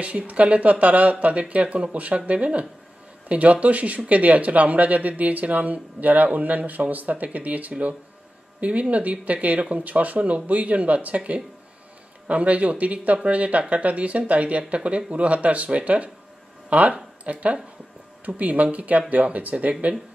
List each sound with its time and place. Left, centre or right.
0.0 s speech: right